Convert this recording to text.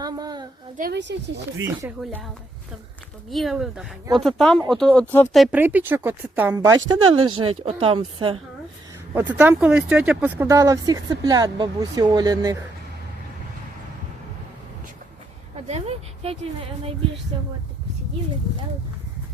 Мама, а де ви сьогодні частіше гуляли? Там побігали, доганяли. Оце там, ото в той припічок, оце там, бачите, де лежить? Отам все. Оце там колись тьотя поскладала всіх цеплят бабусі Оліних. А де ви тьотю найбільш всього типу сиділи, гуляли?